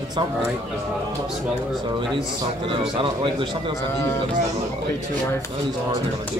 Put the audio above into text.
It's something. Alright, So it needs something else. I don't like. There's something else I need, but it's not Pay 2 life. None of these cards are gonna do.